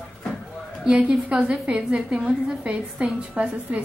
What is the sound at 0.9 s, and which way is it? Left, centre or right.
A woman's voice, right.